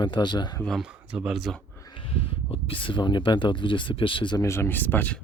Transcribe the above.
Komentarze Wam za bardzo odpisywał nie będę. O 21 zamierzam iść spać.